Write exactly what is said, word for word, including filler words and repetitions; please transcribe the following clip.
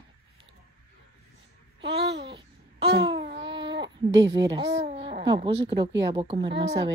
Sí. De veras. No, pues creo que ya voy a comer más avena.